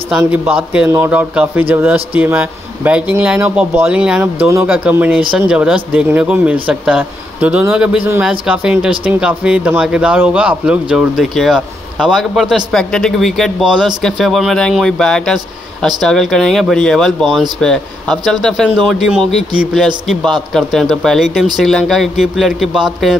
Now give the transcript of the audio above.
पाकिस्तान की बात करें, नो डाउट काफ़ी ज़बरदस्त टीम है। बैटिंग लाइनअप और बॉलिंग लाइनअप दोनों का कॉम्बिनेशन ज़बरदस्त देखने को मिल सकता है। तो दोनों के बीच में मैच काफ़ी इंटरेस्टिंग, काफ़ी धमाकेदार होगा, आप लोग जरूर देखिएगा। अब आगे बढ़ते हैं, स्पेक्टेटिव विकेट बॉलर्स के फेवर में रहेंगे, वही बैटर्स स्ट्रगल करेंगे वेरिएबल बाउंस पे। अब चलते हैं फिर दोनों टीमों की की प्लेयर्स की बात करते हैं। तो पहली टीम श्रीलंका के की प्लेयर की बात करें।